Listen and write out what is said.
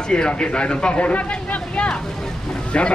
四个人来200块。 200。